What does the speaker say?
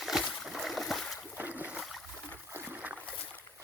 (no speech)